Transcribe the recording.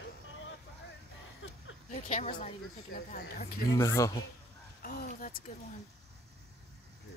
The camera's not even picking up how dark it is. No. Oh, that's a good one.